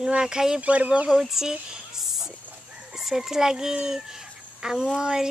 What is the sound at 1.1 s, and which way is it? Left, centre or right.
Speech, centre.